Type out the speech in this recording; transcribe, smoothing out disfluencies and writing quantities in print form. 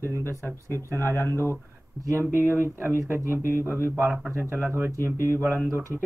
दिन का सब्सक्रिप्शन आ जान दो। GMP भी अभी इसका GMP भी अभी 12% चल रहा है, थोड़ा GMP भी बढ़न दो, ठीक है।